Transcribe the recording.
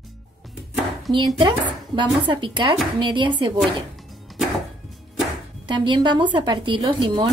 Mientras, vamos a picar media cebolla. También vamos a partir los limones.